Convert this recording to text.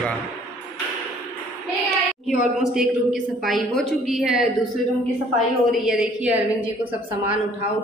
कि ऑलमोस्ट एक रूम की सफाई हो चुकी है, दूसरे रूम की सफाई हो रही है। देखिए अरविंद जी को सब सामान उठा।